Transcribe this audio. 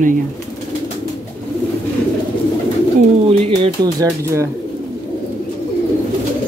नहीं है, पूरी A to Z जो है।